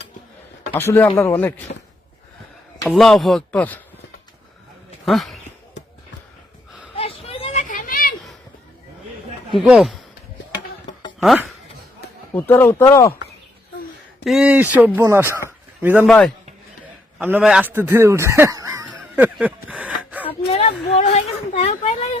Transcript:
আসলে আল্লাহর অনেক, আল্লাহ আকবার। হ্যাঁ, কি কো? হ্যাঁ, উত্তর উত্তর। এই সর্বনাশ। মিজান ভাই, আপনি ভাই আস্তে ধীরে উঠে। আপনারা বড় হয়ে গেছেন, তাও পাই লাগে।